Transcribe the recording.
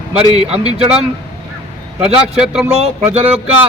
మరి అందించడం, ప్రజాక్షేత్రంలో ప్రజల యొక్క.